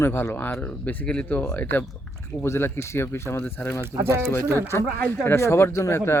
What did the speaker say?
ভালো। আর বেসিক্যালি তো এটা উপজেলা কৃষি অফিস আমাদের স্যারের মাধ্যমে বাস্তবায়িত হচ্ছে, এটা সবার জন্য একটা।